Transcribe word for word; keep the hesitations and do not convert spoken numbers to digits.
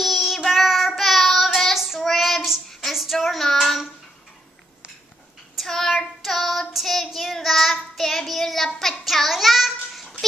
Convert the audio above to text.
Femur, pelvis, ribs, and sternum. Tarsal, tibia, fibula, patella.